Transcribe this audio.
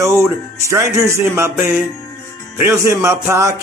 Shoulder, strangers in my bed, pills in my pocket.